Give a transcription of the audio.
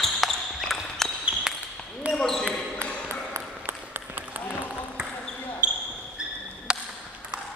Niemożliwe.